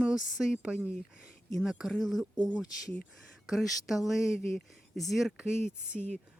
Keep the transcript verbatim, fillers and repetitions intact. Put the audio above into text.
Осипані, і накрили очі кришталеві зірки ці.